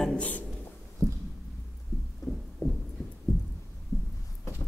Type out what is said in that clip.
Hands.